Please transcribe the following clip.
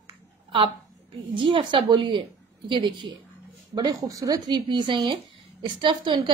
आप जी हफ्सा बोलिए। ये देखिए, बड़े खूबसूरत 3 पीस हैं ये। स्टफ तो इनका।